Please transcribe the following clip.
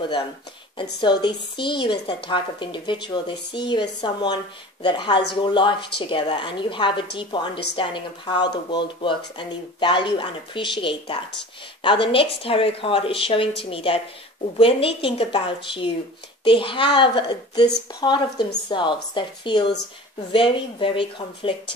For them. And so they see you as that type of individual. They see you as someone that has your life together and you have a deeper understanding of how the world works, and they value and appreciate that. Now, the next tarot card is showing to me that when they think about you, they have this part of themselves that feels very, very conflicted.